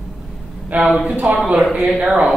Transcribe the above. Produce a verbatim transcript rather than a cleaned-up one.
Now, we could talk about an arrow.